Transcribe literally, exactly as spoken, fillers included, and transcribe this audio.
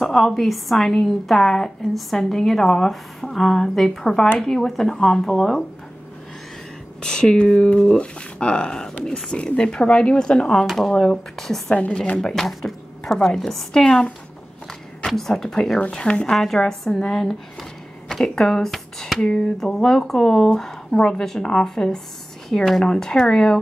So I'll be signing that and sending it off. Uh, they provide you with an envelope to, uh, let me see, they provide you with an envelope to send it in, but you have to provide the stamp. You just have to put your return address, and then it goes to the local World Vision office here in Ontario.